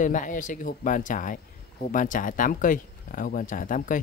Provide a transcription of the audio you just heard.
Lên mã em sẽ cái hộp bàn chải, hộp bàn chải 8 cây. Hộp bàn chải 8 cây.